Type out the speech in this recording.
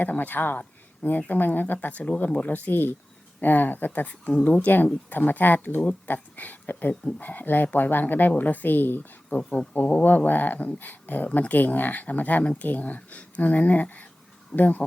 ธรรมชาติเนี่ยก็ไม่งั้นก็ตรัสรู้กันหมดแล้วสิ ก็ตัดรู้แจ้งธรรมชาติรู้ตัด อะไรปล่อยวางก็ได้หมดแล้วสิเพราะว่า มันเก่งอ่ะธรรมชาติมันเก่งอ่ะดังนั้นเนี่ย เรื่องของ